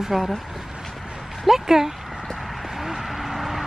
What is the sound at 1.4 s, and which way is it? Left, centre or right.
Speech, centre.